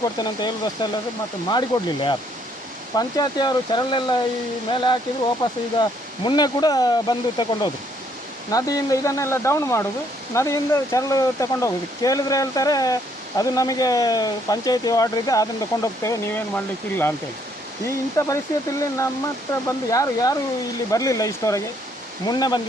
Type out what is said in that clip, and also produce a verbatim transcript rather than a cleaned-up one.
ಕೊಡ್ತೇನೆ ಅಂತ ಹೇಳುದಷ್ಟೇ ಅಲ್ಲದೆ ಮತ್ತು ಮಾಡಿಕೊಡಲಿಲ್ಲ ಯಾರು. ಪಂಚಾಯತಿಯವರು ಚರಳೆಲ್ಲ ಈ ಮೇಲೆ ಹಾಕಿದ್ರು, ವಾಪಸ್ ಈಗ ಮೊನ್ನೆ ಕೂಡ ಬಂದು ತಗೊಂಡೋದ್ರು. ನದಿಯಿಂದ ಇದನ್ನೆಲ್ಲ ಡೌನ್ ಮಾಡೋದು, ನದಿಯಿಂದ ಚರಳು ತಗೊಂಡೋಗೋದು. ಕೇಳಿದರೆ ಹೇಳ್ತಾರೆ ಅದು ನಮಗೆ ಪಂಚಾಯತಿ ಆರ್ಡ್ರ್ ಇದೆ, ಅದನ್ನು ತಗೊಂಡೋಗ್ತೇವೆ, ನೀವೇನು ಮಾಡಲಿಕ್ಕಿಲ್ಲ ಅಂತೇಳಿ. ಈ ಇಂಥ ಪರಿಸ್ಥಿತಿಯಲ್ಲಿ ನಮ್ಮ ಹತ್ರ ಬಂದು ಯಾರು ಯಾರು ಇಲ್ಲಿ ಬರಲಿಲ್ಲ ಇಷ್ಟವರೆಗೆ. ಮೊನ್ನೆ ಬಂದು.